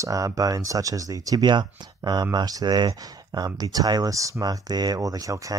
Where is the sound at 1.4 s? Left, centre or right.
Right.